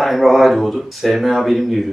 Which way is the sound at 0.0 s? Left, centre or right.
Centre.